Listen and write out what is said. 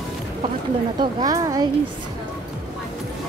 Pangatlo na to, guys.